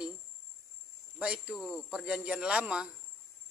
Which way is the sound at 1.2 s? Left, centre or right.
Right.